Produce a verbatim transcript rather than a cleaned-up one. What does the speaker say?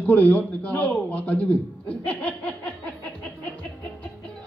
Kũrĩo nĩ ka No. wa Kanyugĩ.